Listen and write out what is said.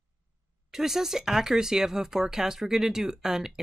To assess the accuracy of a forecast, we're going to do an